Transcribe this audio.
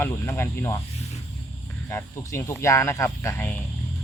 มาหลุนน้ำกันพี่น้อง ก็ทุกสิ่งทุกอย่างนะครับก็ให้